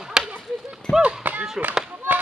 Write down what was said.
J'ai chaud.